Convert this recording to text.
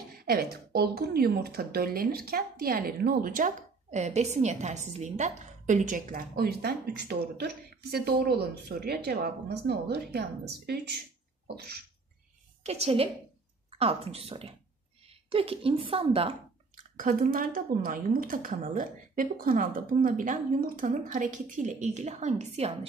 Evet, olgun yumurta döllenirken diğerleri ne olacak? Besin yetersizliğinden ölecekler. O yüzden 3 doğrudur. Bize doğru olanı soruyor. Cevabımız ne olur? Yalnız 3 olur. Geçelim 6. soruya. Diyor ki insanda kadınlarda bulunan yumurta kanalı ve bu kanalda bulunabilen yumurtanın hareketiyle ilgili hangisi yanlış?